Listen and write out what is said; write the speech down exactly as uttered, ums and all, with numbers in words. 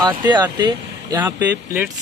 आते आते यहाँ पे प्लेट्स।